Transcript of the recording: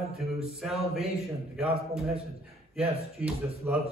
To salvation, the gospel message. Yes, Jesus loves.